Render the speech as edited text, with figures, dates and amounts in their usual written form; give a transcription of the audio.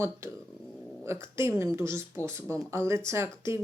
От, активним дуже способом, але це активність.